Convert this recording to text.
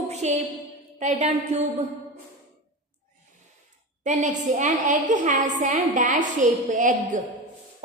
Shape. Write down cube. Then next, an egg has a dash shape. Egg.